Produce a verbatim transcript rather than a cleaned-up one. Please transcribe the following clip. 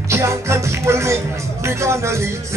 Can't control me, we gonna lead.